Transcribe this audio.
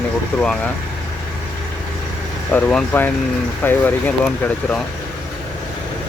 கொடுத்துருவாங்க. ஒரு 1.5 வரைக்கும் லோன் கிடச்சிரும்.